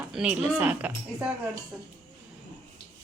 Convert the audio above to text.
నీళ్ళు సాక. ఈసారి కడుస్తుంది.